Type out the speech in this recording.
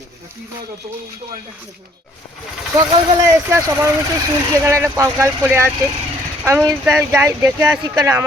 সকালবেলা এসে সবার মুখে শুনছি এখানে একটা কঙ্কাল পড়ে আছে। আমি তাই যাই দেখে আসি, কারণ আমার।